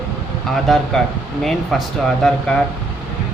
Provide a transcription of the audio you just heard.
Aadhaar card main, first Aadhaar card.